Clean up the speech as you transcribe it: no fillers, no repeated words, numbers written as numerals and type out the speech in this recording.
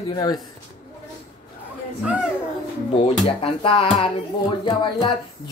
De una vez. Voy a cantar, voy a bailar.